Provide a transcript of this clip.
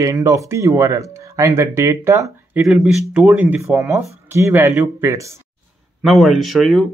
End of the URL, and the data, it will be stored in the form of key value pairs. Now I will show you.